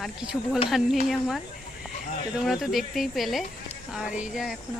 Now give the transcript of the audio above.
আর কিছু বলার নেই আমার, তো তোমরা তো দেখতেই পেলে। আর এই যে এখন।